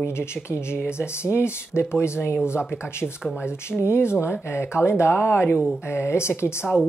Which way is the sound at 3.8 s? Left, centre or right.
Left.